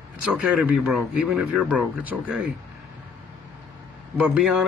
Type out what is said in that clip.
It's okay to be broke. Even if you're broke, it's okay. But be honest.